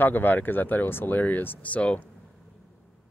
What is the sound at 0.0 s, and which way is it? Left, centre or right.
Speech, left.